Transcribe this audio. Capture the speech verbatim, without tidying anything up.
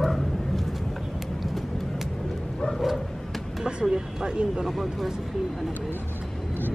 बस हो गया, पर इन दोनों को थोड़ा सा क्लीन करना पड़ेगा।